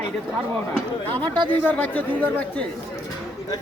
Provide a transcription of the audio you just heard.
আমারটা দুইবার বাচ্চা, দুইবার বাচ্চা।